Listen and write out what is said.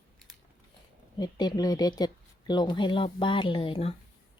ไว้เต็มเลยเดี๋ยวจะลงให้รอบบ้านเลยเนาะ